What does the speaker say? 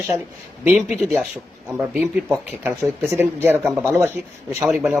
BNP যদি আসুক, আমরা বিএনপির পক্ষে, কারণ শহীদ প্রেসিডেন্ট জিয়াকে আমরা ভালোবাসি, উনি সামরিক বাহিনী।